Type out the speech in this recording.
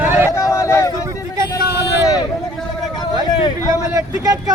కావాలి, టికెట్ కావాలి, YCP MLA ticket.